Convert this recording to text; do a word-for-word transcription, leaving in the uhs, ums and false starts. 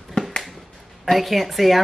I can't see. I'm